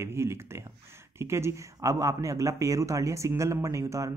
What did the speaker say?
ही लिखते हैं, ठीक है जी। अब आपने अगला पेयर उतार लिया, सिंगल नंबर नहीं उतारना।